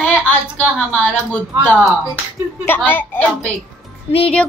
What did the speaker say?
है आज का हमारा मुद्दा, टॉपिक। वीडियो।